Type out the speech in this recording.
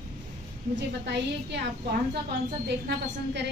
मुझे बताइए कि आप कौन सा कौन सा देखना पसंद करें।